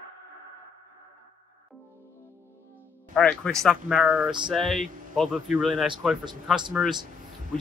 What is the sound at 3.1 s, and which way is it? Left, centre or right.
Speech, centre.